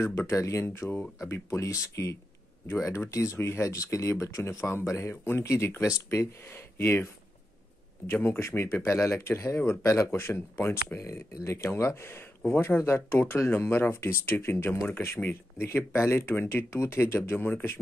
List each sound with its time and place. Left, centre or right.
0.0 s speech: left
8.1 s speech: left